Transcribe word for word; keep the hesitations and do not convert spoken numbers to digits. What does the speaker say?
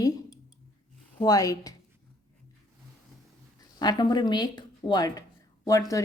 White. আট নম্বরে make word, word তৈরি।